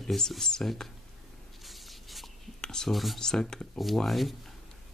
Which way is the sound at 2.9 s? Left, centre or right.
Centre.